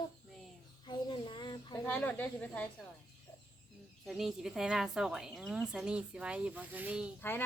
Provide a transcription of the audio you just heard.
แม่ ไผนั่นนะไผ ไปท้ายรถเดี๋ยวสิไปท้ายซอย สนี่สิไปไถนาซอยสนี่สิไว้อยู่บ่สนี่ ไถ